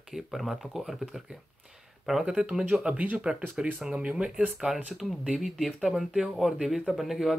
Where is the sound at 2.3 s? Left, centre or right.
Centre.